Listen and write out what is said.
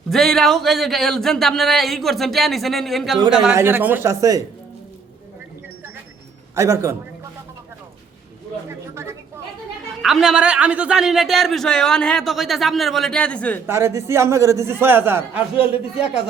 যেই রাহুক, এই যে যেনতে আপনারা এই করছেন, টিয়া নিছেন, এনকার লোক আমার আটকে রাখছে। সমস্যা আছে আইবার কোন। আপনি আমার, আমি তো জানি না টিয়ার বিষয়ে। ওয়ান হ্যাঁ তো কইতাছে আপনার বলে টিয়া দিছে। তারে দিছি, আমরা করে দিছি 6000 আর জুয়েল দিছি 1000।